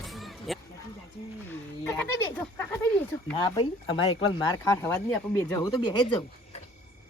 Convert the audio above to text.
કાકા, તમે બેસો, કાકા, તમે બેસો. ના ભાઈ, અમારે એકલા માર ખાવા થવા જ નહીં. આપણે બે જવું તો બે જ જવું.